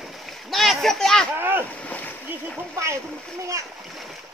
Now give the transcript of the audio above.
Na siap tê ah. Yi si phung bai phung ming ah.